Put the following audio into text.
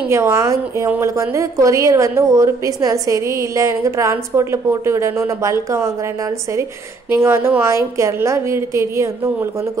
நீங்கள் வாங்கி உங்களுக்கு வந்து கொரியர் வந்து ஒரு பீஸ்னாலும் சரி, இல்லை எனக்கு டிரான்ஸ்போர்ட்டில் போட்டு விடணும், நான் பல்காக வாங்குறேன்னாலும் சரி, நீங்கள் வந்து வாங்கிக்கிறலாம். வீடு தேடியே வந்து உங்களுக்கு வந்து.